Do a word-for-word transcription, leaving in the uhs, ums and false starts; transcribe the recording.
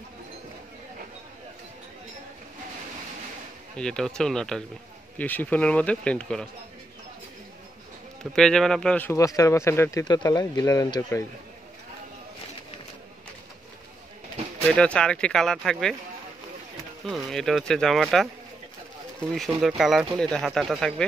এই যেটা হচ্ছে ওড়নাটা আসবে পিওর শিফনের মধ্যে প্রিন্ট করা। তো পেয়ে যাবেন আপনারা সুভাষ সেন্টার তৃতীয় তলায় বিলাল এন্টারপ্রাইজ। তো এটা হচ্ছে আরেকটি কালার থাকবে। হুম, এটা হচ্ছে জামাটা, খুবই সুন্দর কালারফুল। এটা হাতাটা থাকবে।